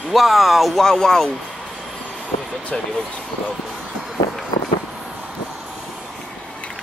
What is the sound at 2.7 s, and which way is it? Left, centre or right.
Speech, left.